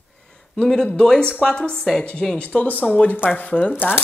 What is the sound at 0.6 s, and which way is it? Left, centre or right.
A woman's voice, centre.